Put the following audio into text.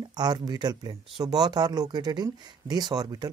Orbital plane. So both are located in this orbital.